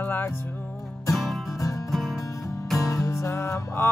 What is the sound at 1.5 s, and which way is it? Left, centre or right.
Music, left.